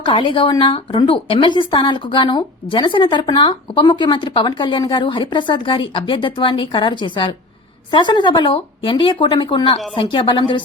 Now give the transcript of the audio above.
ఖాళీగా ఉన్న 2 ఎమ్మెల్సీ స్థానాలకు గాను జనసేన తరపున ఉప ముఖ్యమంత్రి పవన్ కళ్యాణ్ గారు హరిప్రసాద్ గారి అభ్యర్థిత్వాన్ని ఖరారు చేశారు. శాసనసభలో ఎన్డీఏ కూటమికి ఉన్న సంఖ్యాబలం.